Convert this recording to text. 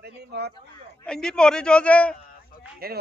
Anh đít một đi cho dễ.